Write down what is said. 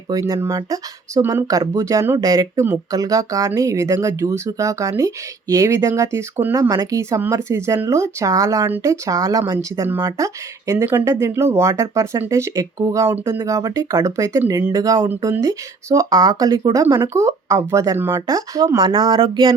అయిపోయిందనమాట. సో మనం కర్బూజాను డైరెక్ట్ ముక్కలుగా కానీ, ఈ విధంగా జ్యూసుగా కానీ ఏ విధంగా తీసుకున్నా మనకి ఈ సమ్మర్ సీజన్లో చాలా అంటే చాలా మంచిదన్నమాట. ఎందుకంటే దీంట్లో వాటర్ పర్సంటేజ్ ఎక్కువగా ఉంటుంది కాబట్టి కడుపు అయితే నిండుగా ఉంటుంది. సో ఆకలి కూడా మనకు అవ్వదన్నమాట. సో మన ఆరోగ్యానికి.